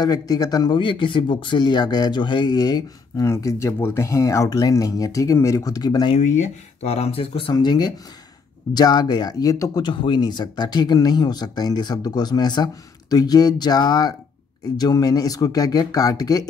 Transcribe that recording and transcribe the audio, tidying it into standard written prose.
व्यक्तिगत अनुभव, ये किसी बुक से लिया गया जो है, ये कि जब बोलते हैं आउटलाइन नहीं है, ठीक है, मेरी खुद की बनाई हुई है, तो आराम से इसको समझेंगे। जा गया, ये तो कुछ हो ही नहीं सकता, ठीक है, नहीं हो सकता हिंदी शब्दकोश में ऐसा। तो ये जा जो मैंने इसको क्या किया, काट के।